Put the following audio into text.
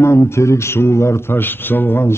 Терек суулар ташып салгъан.